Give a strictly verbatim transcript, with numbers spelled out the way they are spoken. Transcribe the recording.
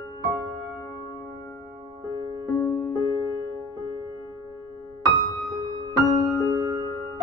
(no speech)